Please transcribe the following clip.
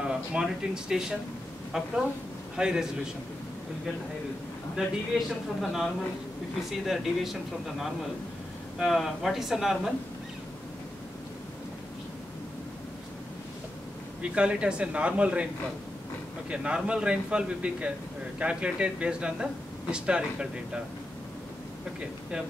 Monitoring station up to high resolution. We'll get high resolution. The deviation from the normal, if you see the deviation from the normal, what is the normal? We call it as a normal rainfall. Okay, normal rainfall will be calculated based on the historical data. Okay,